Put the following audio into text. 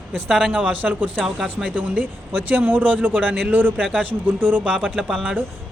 విస్తారంగా వర్షాలు కురిసే అవకాశం అయితే ఉంది. వచ్చే 3 రోజులు కూడా నెల్లూరు, ప్రకాశం, గుంటూరు, బాపట్ల, పల్నాడు,